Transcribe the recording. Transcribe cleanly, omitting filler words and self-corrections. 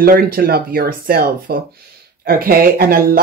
Learn to love yourself. Okay, and a lot.